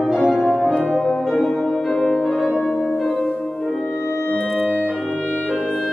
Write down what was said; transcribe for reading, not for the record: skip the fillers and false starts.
(no speech)